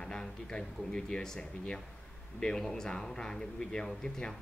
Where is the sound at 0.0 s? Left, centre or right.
Centre.